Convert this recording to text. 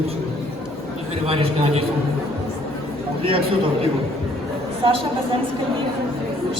Ігор Варішкін, Одеса. Андрій Аксютов, Київ. Саша Базельська, Львів.